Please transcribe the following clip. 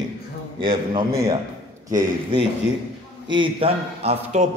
Η ευνομία και η δίκη ήταν αυτό.